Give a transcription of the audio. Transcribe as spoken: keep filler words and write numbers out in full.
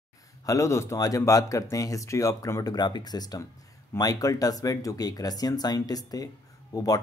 Hello दोस्तों, आज हम बात करते हैं history of chromatographic system. Michael Tswett जो कि एक रशियन साइंटिस्ट थे, वो।